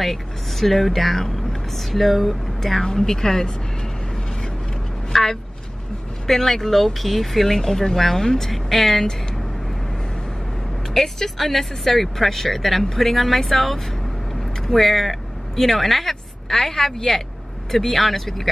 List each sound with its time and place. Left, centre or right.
0.0 s speech: centre
3.0 s speech: centre
5.1 s a woman's voice: centre
10.9 s speech: centre